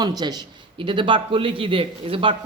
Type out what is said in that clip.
50। এটাতে ভাগ করলে কি দেখ, এই যে ভাগ।